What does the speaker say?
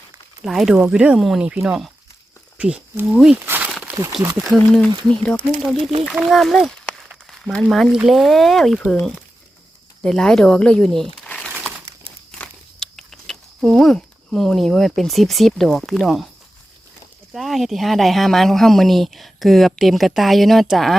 หลายดอกอยู่เด้อหมู่นี่พี่น้อง พี่อุ้ย ถูกกินไปครึ่งหนึงนี่ดอกหนึงดอกดีๆงามๆเลย หมานๆอีกแล้วอีเพิง ได้หลายดอกเลยอยู่นี่ อุ้ยหมู่นี่ว่ามันเป็น10 10ดอกพี่น้อง จ้าเฮ็ดที่ห้าใดห้าหมานของเฮามื้อนี้เกือบเต็มกระตายอยู่เนาะจ้า